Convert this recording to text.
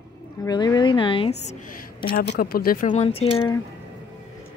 Really, really nice. They have a couple different ones here.